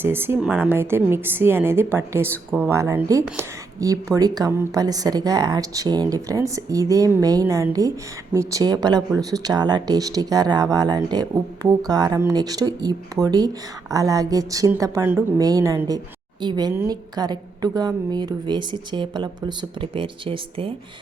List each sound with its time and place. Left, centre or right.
0.0 s a woman's voice: centre